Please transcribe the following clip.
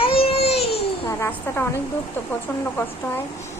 রাস্তাটা অনেক দূর তো প্রচণ্ড কষ্ট হয়।